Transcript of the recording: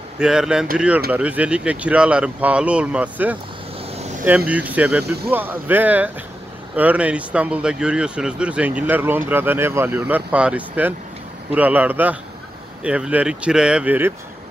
Değerlendiriyorlar. Özellikle kiraların pahalı olması en büyük sebebi bu ve örneğin İstanbul'da görüyorsunuzdur, zenginler Londra'dan ev alıyorlar, Paris'ten, buralarda evleri kiraya verip.